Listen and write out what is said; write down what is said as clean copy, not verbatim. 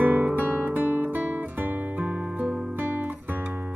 (no speech)